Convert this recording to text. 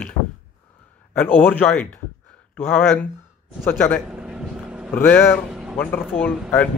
And overjoyed to have such a rare, wonderful and